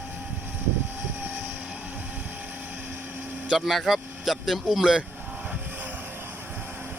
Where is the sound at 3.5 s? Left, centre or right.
Centre.